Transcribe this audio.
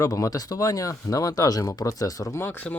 Робимо тестування, навантажуємо процесор в максимум.